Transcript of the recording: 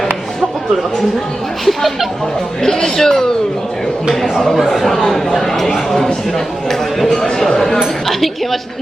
수박겉절이 같은데? 킹주. 아니, 개 맛있네.